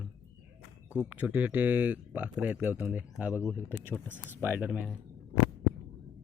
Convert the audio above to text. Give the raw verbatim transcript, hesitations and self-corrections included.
खूप छोटे छोटे पाखरे आहेत गवतामध्ये. हा बघू शकता, छोटासा स्पायडरमॅन आहे.